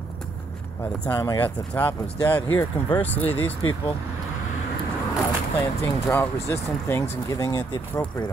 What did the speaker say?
By the time I got to the top, it was dead. Here, conversely, these people are planting drought-resistant things and giving it the appropriate